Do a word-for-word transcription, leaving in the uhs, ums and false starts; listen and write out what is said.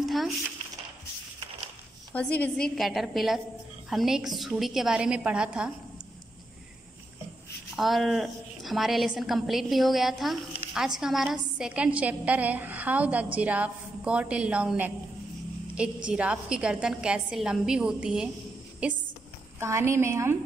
था फजी विजी कैटरपिलर। हमने एक सूड़ी के बारे में पढ़ा था और हमारे लेसन कंप्लीट भी हो गया था। आज का हमारा सेकंड चैप्टर है How the Giraffe Got a Long Neck। एक जिराफ की गर्दन कैसे लंबी होती है, इस कहानी में हम।